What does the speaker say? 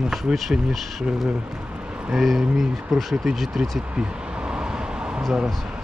Швидше, ніж мій прошитий G30P. Зараз.